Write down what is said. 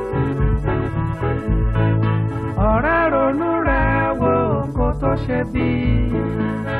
Ọ̀rẹ́, ronú rẹ̀ wò kó tó ṣe bí.